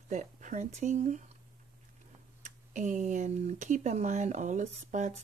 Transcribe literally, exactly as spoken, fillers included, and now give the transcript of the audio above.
That printing, and keep in mind all the spots.